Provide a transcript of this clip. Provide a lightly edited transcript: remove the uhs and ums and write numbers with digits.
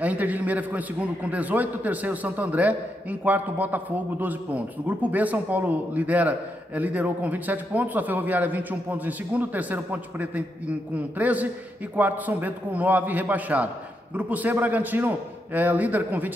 A Inter de Limeira ficou em segundo com 18, terceiro Santo André, em quarto Botafogo, 12 pontos. No grupo B, São Paulo liderou com 27 pontos, a Ferroviária 21 pontos em segundo, terceiro Ponte Preta com 13 e quarto São Bento com 9, rebaixado. Grupo C, Bragantino é líder com